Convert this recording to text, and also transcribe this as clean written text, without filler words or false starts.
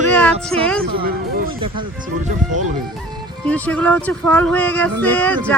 আছে, কিন্তু সেগুলো হচ্ছে ফল হয়ে গেছে।